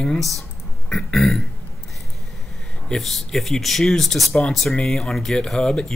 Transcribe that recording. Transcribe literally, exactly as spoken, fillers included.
If, if you choose to sponsor me on GitHub,